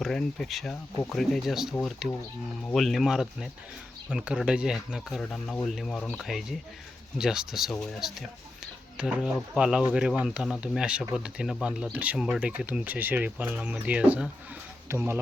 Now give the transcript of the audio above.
कोकऱ्यांपेक्षा कोकरे काही जास्त वरती वलनी मारत नाहीत, पण करडं जे आहेत ना, करडांना वलनी मारून खायची जास्त सवय असते. तर पाला वगैरे बांधताना तुम्ही अशा पद्धतीनं बांधला तर 100% तुमच्या शेळीपालनामध्ये याचा तुम्हाला.